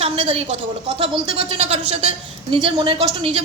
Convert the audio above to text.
সামনে দাঁড়িয়ে কথা বলো। কথা বলতে পারছো না কারোর সাথে, নিজের মনের কষ্ট নিজে।